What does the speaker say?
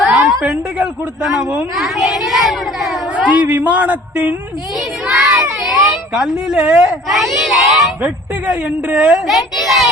நாம் பெண்டுகள் கொடுத்தனவும் ஸ்ரீ விமானத்தின் கல்லிலே வெட்டுக என்று.